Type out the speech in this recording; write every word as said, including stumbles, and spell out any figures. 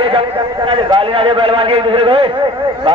गाली ना दे पहलवान जी एक दूसरे को।